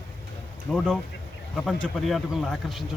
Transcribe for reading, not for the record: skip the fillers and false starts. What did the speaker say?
No doubt ప్రపంచ పర్యాటకులను ఆకర్షించడం.